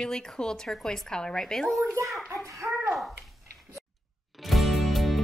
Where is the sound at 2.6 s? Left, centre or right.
Right.